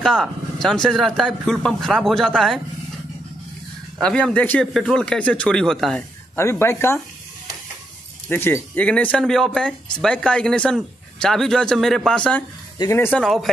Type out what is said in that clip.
का चांसेस रहता है, फ्यूल पंप खराब हो जाता है। अभी हम देखिए पेट्रोल कैसे चोरी होता है। अभी बाइक का देखिए इग्निशन भी ऑफ है, इस बाइक का इग्निशन चाबी जो है मेरे पास है, इग्निशन ऑफ है।